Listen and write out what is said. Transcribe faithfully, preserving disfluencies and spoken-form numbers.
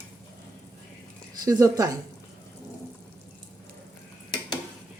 शिजत आहे.